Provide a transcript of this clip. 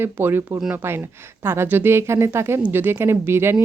পরিপূর্ণ পায় না। তারা যদি এখানে থাকে, যদি এখানে বিরিয়ানি।